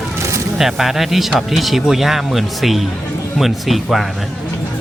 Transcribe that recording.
แต่ปาได้ที่ช็อปที่ชิบูย่า14,000 14,000กว่านะ